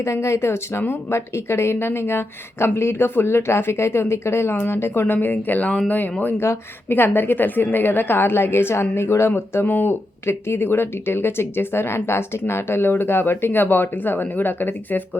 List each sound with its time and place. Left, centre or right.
0.0 s speech: left
6.4 s speech: left
6.9 s speech: left